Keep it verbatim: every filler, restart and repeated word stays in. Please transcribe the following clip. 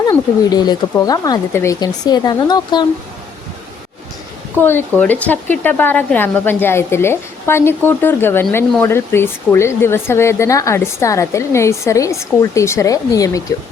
നമുക്ക് വീഡിയോയിലേക്ക് പോകാം. ആദ്യത്തെ വേക്കൻസി ഏതാണെന്ന് നോക്കാം. കോഴിക്കോട് ചക്കിട്ടപ്പാറ ഗ്രാമപഞ്ചായത്തിലെ പന്നിക്കോട്ടൂർ government model pre സ്കൂളിൽ ദിവസവേതന അടിസ്ഥാനത്തിൽ നഴ്സറി സ്കൂൾ ടീച്ചറെ നിയമിക്കും.